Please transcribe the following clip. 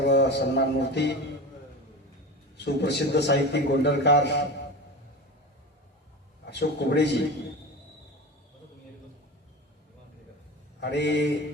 सन्मान मूर्ती, सुप्रसिद्ध साहित्यिक गोंडलकार अशोक कुबडेजी आणि.